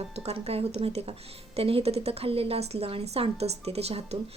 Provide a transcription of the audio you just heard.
लागतो. कारण काय होतं माहिती आहे का, त्याने इथं तिथं खाल्लेलं असलं आणि सांडतंच ते त्याच्या हातून.